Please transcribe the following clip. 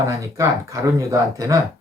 하니까 가룟 유다한테는.